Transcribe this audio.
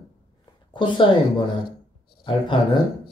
코사인 뭐는 알파는.